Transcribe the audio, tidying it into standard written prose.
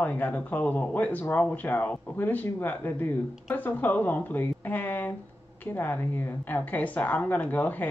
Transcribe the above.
Ain't got no clothes on. What is wrong with y'all? What is you got to do? Put some clothes on, please. And get out of here. Okay, so I'm gonna go ahead.